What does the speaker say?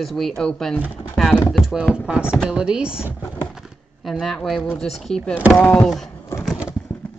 We open out of the 12 possibilities, and that way we'll just keep it all.